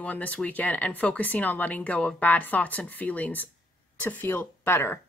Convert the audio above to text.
This weekend and focusing on letting go of bad thoughts and feelings to feel better.